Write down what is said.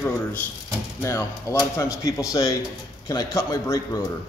Rotors. Now, a lot of times people say, can I cut my brake rotor?